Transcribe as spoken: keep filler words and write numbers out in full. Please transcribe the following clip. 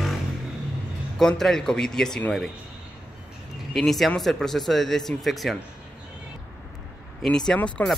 Contra el COVID diecinueve. Iniciamos el proceso de desinfección. Iniciamos con la